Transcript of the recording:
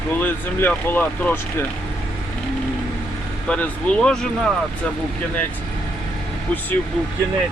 Коли земля була трошки перезволожена, це був кінець, посів був кінець.